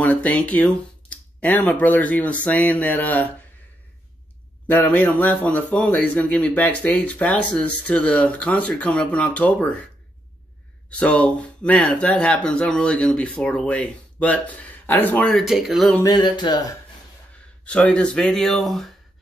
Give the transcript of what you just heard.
Want to thank you. And my brother's even saying that I made him laugh on the phone, that he's going to give me backstage passes to the concert coming up in October. So, man, if that happens, I'm really going to be floored away. But I just wanted to take a little minute to show you this video.